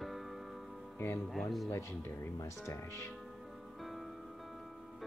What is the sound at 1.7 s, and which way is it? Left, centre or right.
Speech, left.